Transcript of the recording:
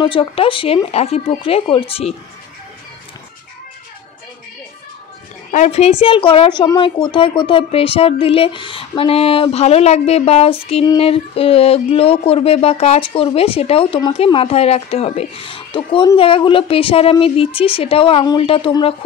চোখটাও same একই প্রক্রিয়া করছি। আর ফেসিয়াল করার সময় কোথায় কোথায় প্রেশার দিলে মানে ভালো লাগবে বা স্কিনের গ্লো করবে বা কাজ করবে সেটাও তোমাকে মাথায় রাখতে হবে। তো কোন জায়গাগুলো প্রেশার আমি দিচ্ছি সেটাও আঙুলটা তোমরা।